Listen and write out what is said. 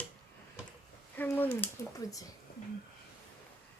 할머니 이쁘지?